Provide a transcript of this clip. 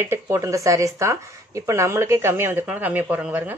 ரேட்டுக்கு போட்டிருந்த சாரீஸ் தான். இப்போ நம்மளுக்கே கம்மியாக வந்துருக்கனால கம்மியாக போடுறாங்க பாருங்க.